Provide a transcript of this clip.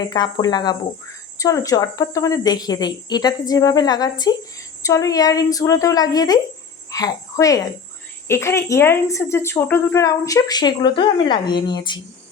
কাপড় লাগাবো। চলো চটপট তোমাদের দেখিয়ে দেই। এটাতে যেভাবে লাগাচ্ছি, চলো ইয়াররিংসগুলোতেও লাগিয়ে দেই। হ্যাঁ, হয়ে গেল। এখানে ইয়াররিংসের যে ছোটো দুটো রাউন্ড শেপ, সেগুলোতেও আমি লাগিয়ে নিয়েছি।